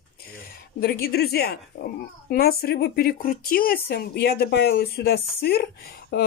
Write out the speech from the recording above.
Дорогие друзья, у нас рыба перекрутилась. Я добавила сюда сыр.